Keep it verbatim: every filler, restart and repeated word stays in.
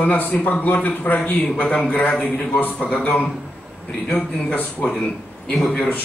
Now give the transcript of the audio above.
Нас не поглотят враги в этом граде, где Господа дом. Придет день Господень, и мы вершим.